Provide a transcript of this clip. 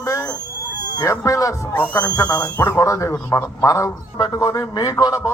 ఎంపీల ఒక్క నిమిషం నాన్న, ఇప్పుడు గొడవ చేయకూడదు. మనం పెట్టుకొని మీకు కూడా.